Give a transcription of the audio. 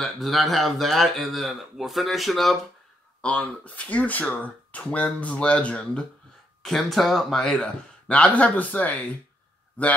Did not have that. And then we're finishing up on future Twins legend, Kenta Maeda. Now, I just have to say that